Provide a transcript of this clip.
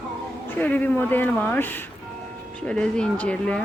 Şöyle bir model var. Şöyle zincirli.